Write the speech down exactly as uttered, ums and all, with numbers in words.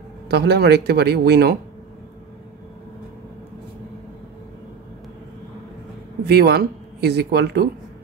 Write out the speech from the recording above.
তাহলে আমরা লিখতে পারি we know V one is equal to.